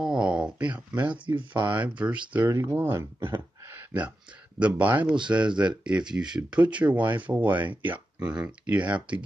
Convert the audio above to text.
Yeah, Matthew 5, verse 31. Now, the Bible says that if you should put your wife away, you have to